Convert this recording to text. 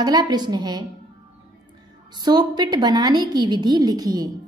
अगला प्रश्न है, सोकपिट बनाने की विधि लिखिए।